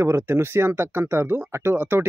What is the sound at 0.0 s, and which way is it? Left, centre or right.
Speech, right.